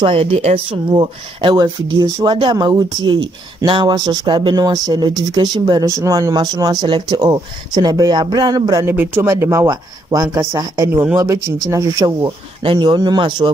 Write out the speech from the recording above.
A yɛde ɛsom wɔ ɛwɔ afidie so ade ama wotie yi na wasubscribe na wahyɛ notification bell no so na wanwoma so na waselect all sɛnea ɛbɛyɛ abera no bra no bɛtuom de ma wa wankasa ɛne ɔno abɛkyinkyini ahwehwɛ woɔ na nea ɔnwoma so.